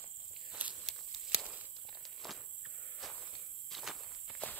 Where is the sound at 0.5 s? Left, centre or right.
Right.